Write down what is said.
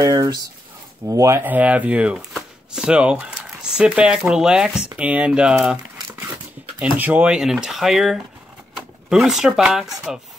Rares, what have you. So, sit back, relax, and enjoy an entire booster box of